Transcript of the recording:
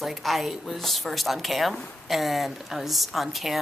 Like, I was first on cam, and I was on cam.